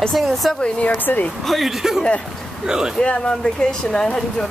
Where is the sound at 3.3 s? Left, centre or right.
Centre.